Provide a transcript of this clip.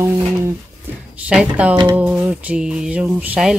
Sai tàu chỉ dùng sai.